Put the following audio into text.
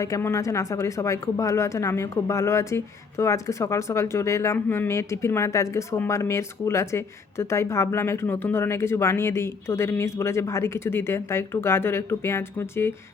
কেমন আছেন? আশা করি সবাই খুব ভালো আছেন, আমিও খুব ভালো আছি। তো আজকে সকাল সকাল চলে এলাম মেয়ের টিফিন বানাতে। আজকে সোমবার, মেয়ের স্কুল আছে, তো তাই ভাবলাম একটু নতুন ধরনের কিছু বানিয়ে দিই। তো ওদের মিস বলেছে ভারী কিছু দিতে, তাই একটু গাজর, একটু পেঁয়াজ কুচি।